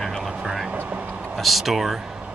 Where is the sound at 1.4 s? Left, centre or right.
Centre.